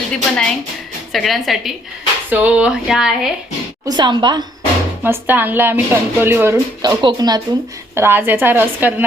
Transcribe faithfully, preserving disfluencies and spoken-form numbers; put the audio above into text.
Healthy पण आहे सगळ्यांसाठी. सो ह्या आहे हापूस आंबा, मस्त आणला आम्ही कणकवलीवरून, कोकणातून. तर आज याचा रस करणार.